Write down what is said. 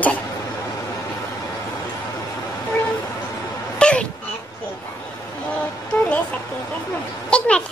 Photo ले सकती है क्या इसमें? एक मिनट।